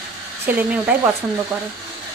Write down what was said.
ছেলে মেয়ে ওটাই পছন্দ করে।